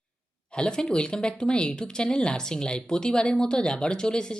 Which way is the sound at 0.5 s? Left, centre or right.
Centre.